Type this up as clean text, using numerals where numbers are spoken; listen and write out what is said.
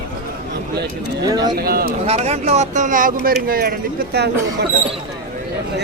ఒక అరగంటలో వస్తాం, ఆగు మరి. ఇంకా నిప్పిస్తాను.